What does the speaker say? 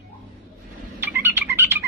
(no speech)